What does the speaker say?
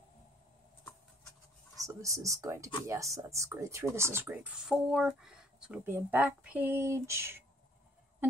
So this is going to be, yes, that's grade 3. This is grade 4. So it'll be a back page. And